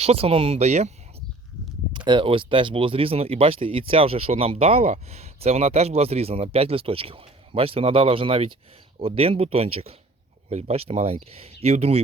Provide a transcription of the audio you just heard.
Що це воно нам дає? Ось теж було зрізано. І бачите, і ця вже, що нам дала, це вона теж була зрізана, 5 листочків. Бачите, вона дала вже навіть один бутончик. Ось, бачите, маленький. І другий.